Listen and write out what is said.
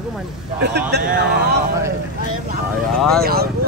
Của mình. Trời ơi.